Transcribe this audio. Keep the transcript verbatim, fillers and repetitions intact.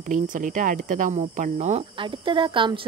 அப்படின்னு சொல்லிட்டு அடுத்ததாக மூவ் பண்ணோம். அடுத்ததாக காமிச்ச.